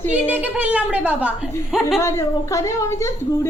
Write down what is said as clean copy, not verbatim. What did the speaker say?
কি দেখে ফেললাম রে বাবা। এবারে ওখানেও আমি জাস্ট ঘুরে।